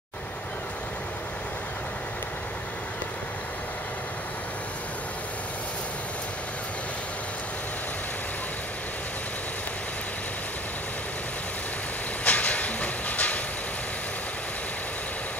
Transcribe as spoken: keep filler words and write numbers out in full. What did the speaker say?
(no speech)